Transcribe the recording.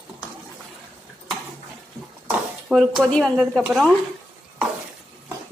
ஒரு கொதி வந்ததுக்கப்புறம்.